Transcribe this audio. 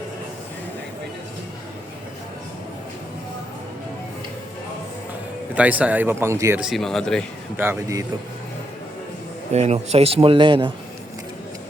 Dito tayo sa iba pang jersey, mga dre. Ang dami dito. Ayan o, size small na yan ah.